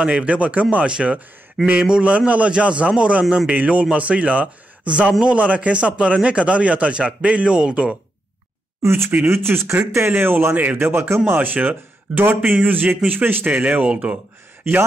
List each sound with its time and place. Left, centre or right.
0.0 s speech: right
8.8 s speech: right
10.8 s speech: right
11.3 s speech: right